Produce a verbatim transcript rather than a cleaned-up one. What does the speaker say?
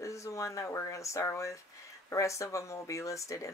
This is the one that we're going to start with. The rest of them will be listed in